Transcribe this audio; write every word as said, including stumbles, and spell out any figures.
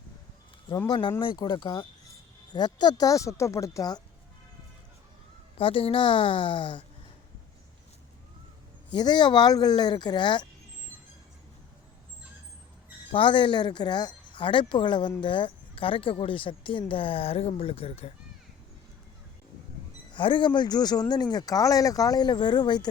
ரொம்ப நன்மை கொடுக்கும். இரத்தத்தை சுத்தப்படுத்தும். பார்த்திங்கன்னா இதய வால்களில் இருக்கிற பாதையில் இருக்கிற அடைப்புகளை வந்து கரைக்கக்கூடிய சக்தி இந்த அருகம்புல்லுக்கு இருக்குது. அருகம்புல் ஜூஸ் வந்து நீங்கள் காலையில் காலையில் வெறும் வயிற்றுல.